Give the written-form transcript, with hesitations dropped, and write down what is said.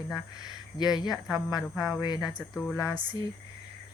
ñeyyadhammānubhāvena